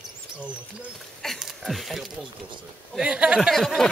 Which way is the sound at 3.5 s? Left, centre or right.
Centre.